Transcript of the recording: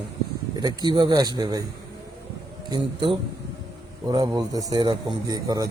এটা কিভাবে আসবে ভাই? কিন্তু ওরা বলতেছে এরকম বিয়ে করার।